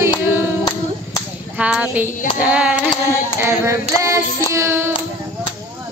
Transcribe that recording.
You. Happy God ever bless you.